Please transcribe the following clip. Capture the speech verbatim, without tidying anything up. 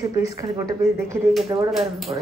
Piece ଖାଲି ଗୋଟେ piece ଦେଖିଦେଇ କେତେ ବଡ଼, ତାର।